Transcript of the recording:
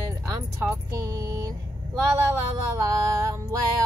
I'm talking la la la la la. I'm loud.